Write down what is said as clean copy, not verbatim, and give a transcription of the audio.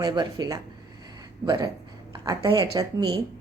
बर्फीला. बरं, आता याच्यात मी